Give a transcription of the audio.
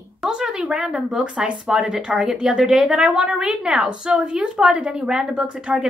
Those are the random books I spotted at Target the other day that I want to read now. So if you spotted any random books at Target